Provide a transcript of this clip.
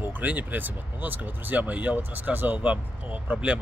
Украине, привет всем от Полонского. Друзья мои, я вот рассказывал вам о проблемах.